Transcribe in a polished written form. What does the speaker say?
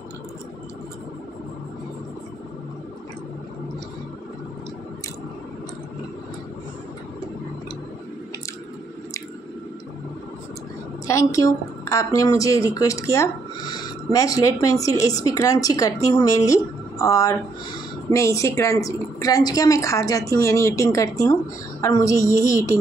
Thank you, आपने मुझे request किया। मैं slate pencil HP crunch ही करती हूँ मेनली, और मैं इसे क्रंच क्या मैं खा जाती हूँ, यानी ईटिंग करती हूँ, और मुझे यही ईटिंग।